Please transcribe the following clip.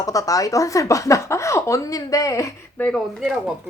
나보다 나이도 한 살 많아. 언니인데 내가 언니라고 안 불러.